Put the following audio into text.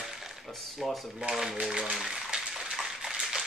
A slice of lime or